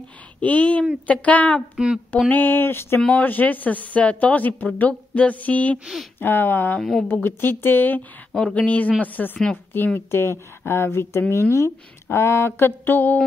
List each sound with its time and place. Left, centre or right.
0.4 s speech: left
3.1 s speech: left
6.1 s speech: left
6.8 s speech: centre
7.2 s speech: left
9.9 s speech: left